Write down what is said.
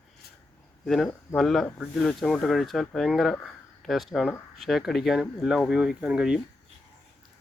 ഇതിന് നല്ല ഫ്രിഡ്ജിൽ വെച്ചങ്ങോട്ട് കഴിച്ചാൽ ഭയങ്കര ടേസ്റ്റാണ്. ഷേക്ക് അടിക്കാനും എല്ലാം ഉപയോഗിക്കാനും കഴിയും.